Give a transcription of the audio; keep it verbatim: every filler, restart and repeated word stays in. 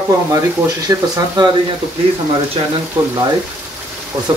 आपको हमारी कोशिशें पसंद आ रही हैं तो प्लीज़ हमारे चैनल को लाइक और।